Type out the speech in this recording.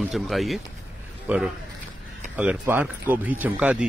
चमकाइए, पर अगर पार्क को भी चमका दी।